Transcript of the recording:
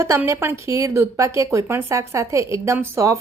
તમને પણ ખીર, દૂધપાક કે કોઈપણ શાક સાથે એકદમ સોફ્ટ.